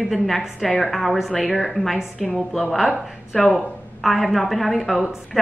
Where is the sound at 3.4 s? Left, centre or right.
Centre.